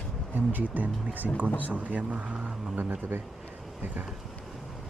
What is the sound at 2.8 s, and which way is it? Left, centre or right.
Speech, right.